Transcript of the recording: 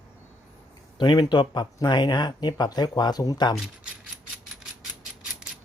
ตัวนี้เป็นตัวปรับในนะฮะ นี่ปรับซ้ายขวาสูงต่ำ